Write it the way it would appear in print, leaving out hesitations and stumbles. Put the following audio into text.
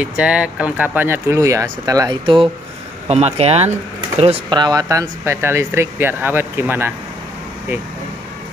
Cek kelengkapannya dulu ya. Setelah itu pemakaian, terus perawatan sepeda listrik biar awet gimana. Oke.